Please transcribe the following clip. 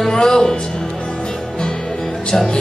Roads. Chop.